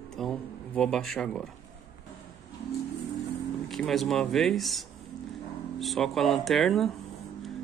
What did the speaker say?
Então vou abaixar agora. Aqui mais uma vez, só com a lanterna.